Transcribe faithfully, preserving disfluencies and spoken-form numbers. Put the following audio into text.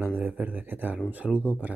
Andrés Verdes, ¿qué tal? Un saludo para